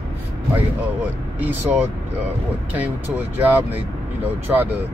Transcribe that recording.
Like what Esau what came to his job and they, you know, tried to